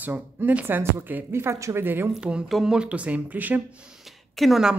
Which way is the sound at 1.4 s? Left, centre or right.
Right.